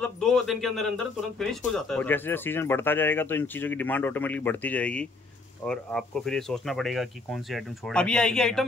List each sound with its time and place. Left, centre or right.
0.0 s speech: centre